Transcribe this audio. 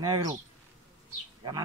Negro.